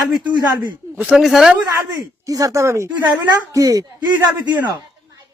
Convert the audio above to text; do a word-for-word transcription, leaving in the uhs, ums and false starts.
ছাড়বি, তুই ছাড়বি। গুসলাঙ্গি ছাড়েন। তুই ছাড়বি। কি ছাড়তাম আমি? তুই ছাড়বি না? কি? কি ছাড়বি তুই না?